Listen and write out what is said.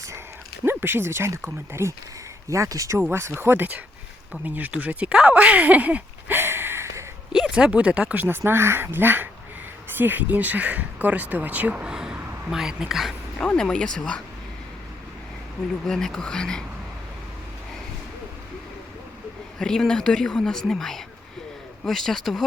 Ну і пишіть, звичайно, коментарі, як і що у вас виходить, бо мені ж дуже цікаво. І це буде також наснага для всіх інших користувачів маятника. А воно моє село. Улюблене, кохане. Рівних доріг у нас немає. Весь час то вгору.